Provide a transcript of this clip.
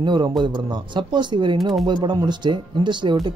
இன்னும் ஒரு 9 படம் தான். சப்போஸ் இவர் இன்னும் 9 படம் முடிச்சுட்டு இண்டஸ்ட்ரியை விட்டு